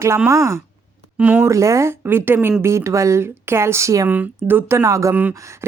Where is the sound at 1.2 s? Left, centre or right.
Right.